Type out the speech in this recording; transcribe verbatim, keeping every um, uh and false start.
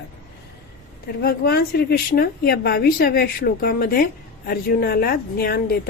तर भगवान श्रीकृष्ण या बावीसाव्या श्लोकामध्ये अर्जुनाला ज्ञान देतात.